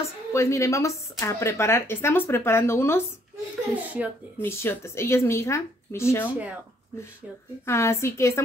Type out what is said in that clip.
Pues miren, vamos a preparar, estamos preparando unos mixiotes. Mixiotes. Ella es mi hija, Michelle. Michelle. Mixiotes. Así que estamos